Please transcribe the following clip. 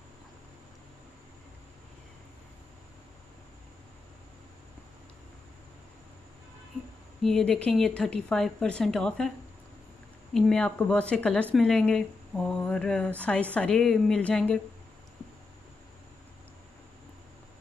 ये देखें, ये 35% ऑफ है। इनमें आपको बहुत से कलर्स मिलेंगे और साइज़ सारे मिल जाएंगे।